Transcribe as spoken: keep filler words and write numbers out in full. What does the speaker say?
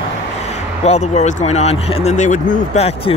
while the war was going on, and then they would move back to